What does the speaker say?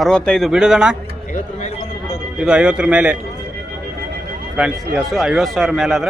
65 ಬಿಡುದಣ್ಣ? ಇದು 50ರ ಮೇಲೆ ಫ್ರೆಂಡ್ಸ್. ಈ ಹಸು 50,000 ಮೇಲಾದ್ರೆ.